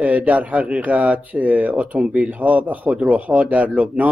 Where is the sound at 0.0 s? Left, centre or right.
Right.